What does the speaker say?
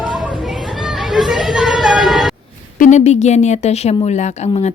Pinagbigyan ni Atasha Muhlach ang mga